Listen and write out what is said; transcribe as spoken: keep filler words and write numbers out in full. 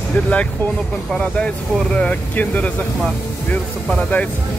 Dit lijkt gewoon op een paradijs voor uh, kinderen, zeg maar. Wereldse paradijs.